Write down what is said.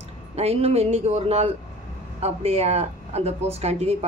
நான் இன்னும் இன்றைக்கி ஒரு நாள் அப்படியே அந்த போஸ்ட் கண்டினியூ.